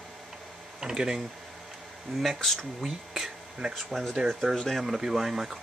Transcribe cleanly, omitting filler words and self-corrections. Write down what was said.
I'm getting next week, next Wednesday or Thursday, I'm going to be buying my